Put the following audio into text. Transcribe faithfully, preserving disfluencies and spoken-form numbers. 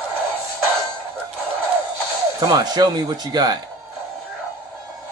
Come on, show me what you got.